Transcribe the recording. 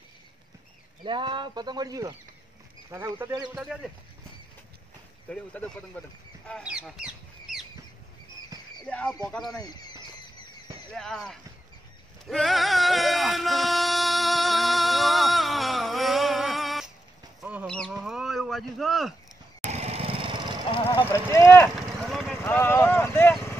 એટલે આ પતંગ વળી ગયો. ના, ઉતાર દે, ઉતાર દે, ઘડી ઉતાર દે પતંગ પતંગ. એટલે આ પોકાતો નહીં. એટલે આ ઓહો, એવું વાજ્યું છે. બ્રજે, શાંતિ.